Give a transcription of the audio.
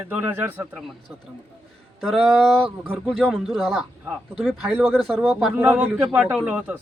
2017 मध्ये. 17 मध्ये. तर घरकुल जेव्हा मंजूर झाला तर तुम्ही फाईल वगैरे सर्व पाठवून पूर्ण ओके पाठवलं होतं.